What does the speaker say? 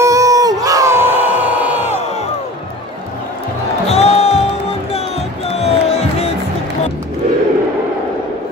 Oh! Oh, Ronaldo hits the.